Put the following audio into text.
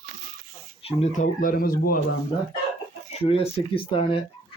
Şimdi tavuklarımız bu alanda. Şuraya 8 tane.